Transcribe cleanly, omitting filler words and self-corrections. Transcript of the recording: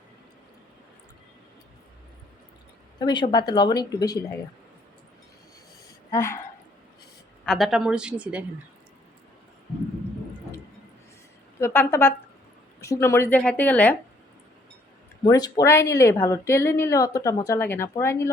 তবে এইসব ভাতে লবণ একটু বেশি লাগে। হ্যাঁ, আদাটা মরিচ নিচি দেখেন। তবে পান্তা ভাত শুকনো মরিচ দিয়ে খাইতে গেলে মরিচ পোড়ায় নিলে ভালো, টেলে নিলে অতটা মজা লাগে না, পোড়ায় নিলে।